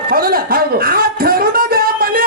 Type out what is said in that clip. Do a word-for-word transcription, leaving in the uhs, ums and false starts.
ಹೌದಲ್ಲ? ಹೌದು. ಆ ಕರುಣಗ ಮನೆ.